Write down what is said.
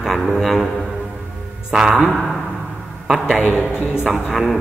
ການເມືອງ. ສາມ, ປັດໄຈທີ່ສຳຄັນ